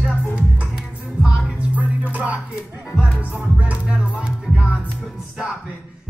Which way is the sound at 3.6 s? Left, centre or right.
Right.